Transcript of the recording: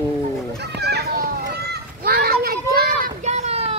Jarang.